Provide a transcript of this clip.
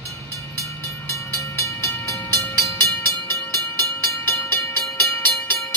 (no speech)